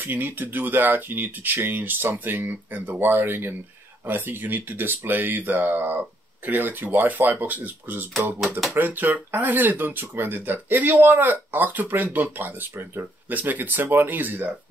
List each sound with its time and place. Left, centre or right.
0.0 s speech: right